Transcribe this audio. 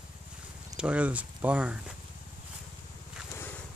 Tell you this barn.